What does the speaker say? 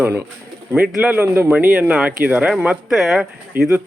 ಮಿಡ್ಲಲ್ಲಿ ಒಂದು ಮಣಿಯನ್ನು ಹಾಕಿದ್ದಾರೆ. ಮತ್ತೆ ಇದು.